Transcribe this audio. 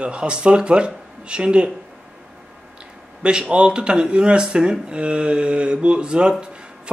Hastalık var. Şimdi 5-6 tane üniversitenin bu ziraat